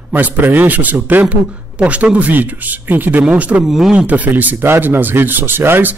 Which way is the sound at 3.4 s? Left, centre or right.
Right.